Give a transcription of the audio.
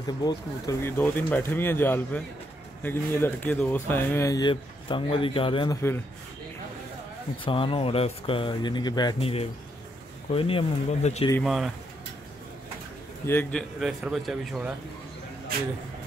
बहुत कबूतर भी 2-3 बैठे भी हैं जाल पे, लेकिन ये लड़के दोस्त आए हुए हैं, ये तंगबाजी कर रहे हैं तो फिर नुकसान हो रहा है उसका, यानी कि बैठ नहीं रहे। कोई नहीं, हम उनको चिरी मारा। ये एक रेसर बच्चा भी छोड़ा है, ये।